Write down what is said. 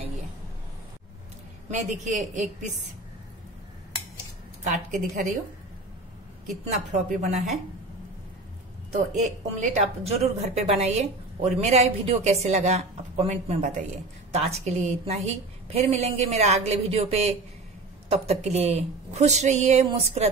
मैं देखिए एक पीस काट के दिखा रही हूँ कितना फ्लॉपी बना है। तो ये ऑमलेट आप जरूर घर पे बनाइए और मेरा ये वीडियो कैसे लगा आप कमेंट में बताइए। तो आज के लिए इतना ही, फिर मिलेंगे मेरा अगले वीडियो पे। तब तक के लिए खुश रहिए, मुस्कुराते।